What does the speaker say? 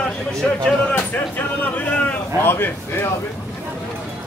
Yumuşak kebap, sert kebap buyurun. Abi, ne abi?